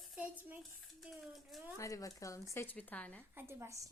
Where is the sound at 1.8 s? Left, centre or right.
Left.